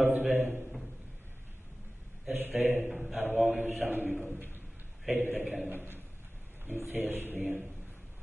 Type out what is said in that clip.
راجع به عشق پروانه شمع می‌گفت. خیلی فکر کردم این سه عشق دیگه.